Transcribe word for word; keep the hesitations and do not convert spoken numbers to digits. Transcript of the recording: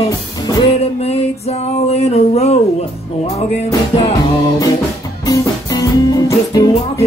Pretty maids all in a row, walking the dog. Just a walking.